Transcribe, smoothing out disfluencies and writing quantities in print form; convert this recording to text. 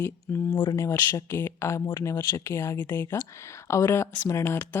ಮೂರನೇ ವರ್ಷಕ್ಕೆ ಆಗಿದೆ ಈಗ. ಅವರ ಸ್ಮರಣಾರ್ಥ.